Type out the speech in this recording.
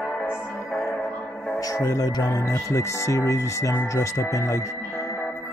Trailer drama Netflix series. You see them dressed up in like